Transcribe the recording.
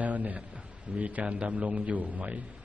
วเนี่ยมีการดำรงอยู่ไหม?